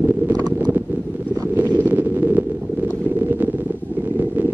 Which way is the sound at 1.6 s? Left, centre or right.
Right.